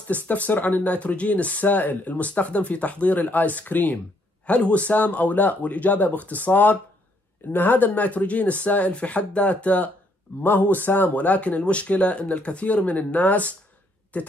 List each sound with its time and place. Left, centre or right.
0.1 s speech: left
10.4 s speech: left